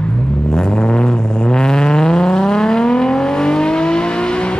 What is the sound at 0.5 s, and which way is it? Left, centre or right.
Vehicle, centre.